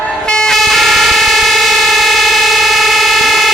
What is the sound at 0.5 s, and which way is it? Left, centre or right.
Vehicle, centre.